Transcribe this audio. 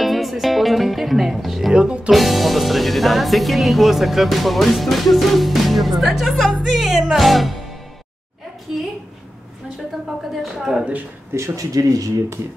Da sua esposa na internet. Eu não tô expondo as fragilidades. Você que ligou essa câmera e falou, estante assassina. Estante assassina! É aqui. A gente vai tampar o cadê a chave? Tá, deixa eu te dirigir aqui.